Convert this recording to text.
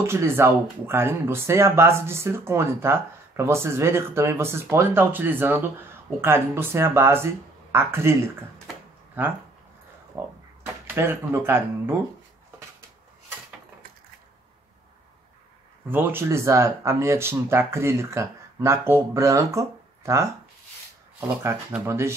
Utilizar o carimbo sem a base de silicone, tá? Para vocês verem que também vocês podem estar utilizando o carimbo sem a base acrílica, tá? Ó, pega aqui o meu carimbo. Vou utilizar a minha tinta acrílica na cor branco, tá? Vou colocar aqui na bandejinha.